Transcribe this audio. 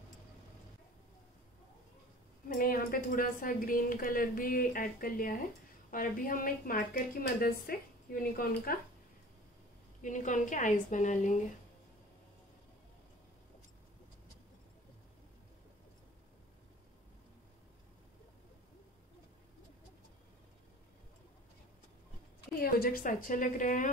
मैंने यहाँ पे थोड़ा सा ग्रीन कलर भी ऐड कर लिया है और अभी हम एक मार्कर की मदद से यूनिकॉर्न के आईज बना लेंगे। ये प्रोजेक्ट्स अच्छे लग रहे हैं।